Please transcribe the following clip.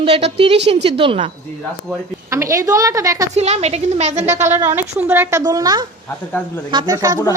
এটা 30 ইঞ্চির দোলনা। জি, রাজকুমারী। আমি এই দোলনাটা দেখাচ্ছিলাম, এটা কিন্তু ম্যাজেন্ডা কালারের অনেক সুন্দর একটা দোলনা। হাতের কাজগুলো দেখেন, হাতের কাজগুলো।